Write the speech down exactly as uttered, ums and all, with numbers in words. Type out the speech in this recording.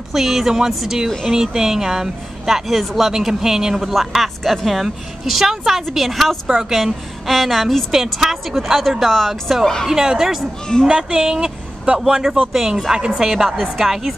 Please and wants to do anything um, that his loving companion would ask of him. He's shown signs of being housebroken, and um, he's fantastic with other dogs. So, you know, there's nothing but wonderful things I can say about this guy. He's